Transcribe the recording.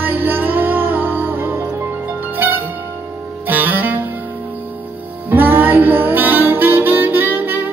My love, my love.